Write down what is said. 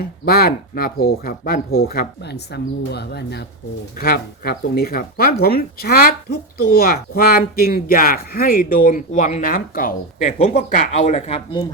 บ้านนาโพครับ บ้านโพครับ บ้านซำวัวบ้านนาโพ ครับครับตรงนี้ครับ เพราะฉะนั้นผมชาร์จทุกตัวความจริงอยากให้โดนวังน้ำเก่า แต่ผมก็กะเอาแหละครับ มุม